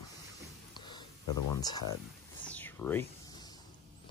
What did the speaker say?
The other one's had 3.